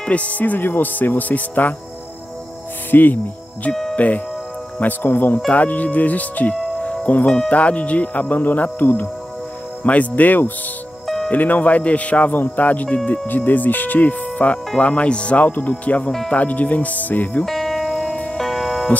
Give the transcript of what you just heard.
Precisa de você, você está firme, de pé, mas com vontade de desistir, com vontade de abandonar tudo. Mas Deus, Ele não vai deixar a vontade de desistir falar mais alto do que a vontade de vencer, viu?